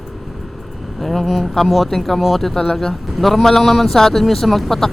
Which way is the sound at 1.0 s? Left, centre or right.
Centre.